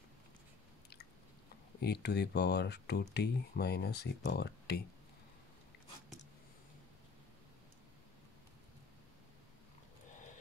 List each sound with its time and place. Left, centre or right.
1.8 s speech: left